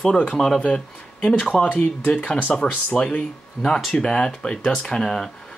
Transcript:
Photo to come out of it. Image quality did kind of suffer slightly, not too bad, but it does kind of